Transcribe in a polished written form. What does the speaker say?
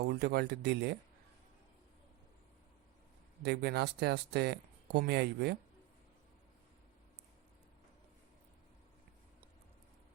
উল্টে পাল্টে দিলে দেখবেন আস্তে আস্তে কমে আসবে।